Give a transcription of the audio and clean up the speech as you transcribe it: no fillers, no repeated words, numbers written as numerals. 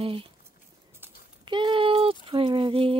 Good boy, Ruby.